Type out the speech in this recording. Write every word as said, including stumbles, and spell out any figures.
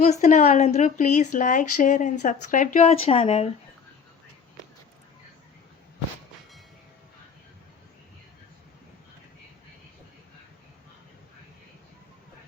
చూస్తున్న వాళ్ళందరూ please like, share and subscribe to our channel.